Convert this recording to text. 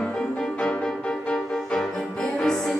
And every